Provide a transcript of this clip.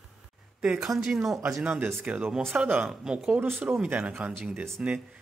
で、肝心の味なんですけれども、サラダはもうコールスローみたいな感じにですね。